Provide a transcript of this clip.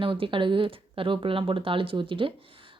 ஊற்றி கடுகு கருவேப்பிலலாம் போட்டு தாளித்து ஊற்றிட்டு.